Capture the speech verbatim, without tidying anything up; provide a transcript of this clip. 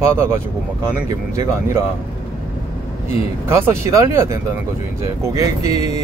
받아가지고 막 가는 게 문제가 아니라 이 가서 시달려야 된다는 거죠. 이제 고객이.